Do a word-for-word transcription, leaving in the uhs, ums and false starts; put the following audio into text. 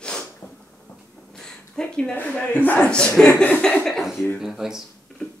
Thank you very, very much. Thank you. Yeah, thanks.